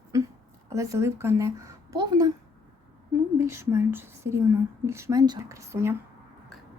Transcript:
Але заливка не повна. Ну, більш-менш, все рівно, більш-менш красуня.